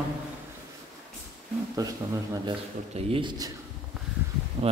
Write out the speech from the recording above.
Ну, то, что нужно для спорта, есть.